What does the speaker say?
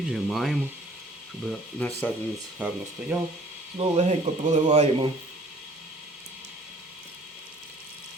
Піджимаємо, щоб наш саджанець гарно стояв. Знову легенько проливаємо.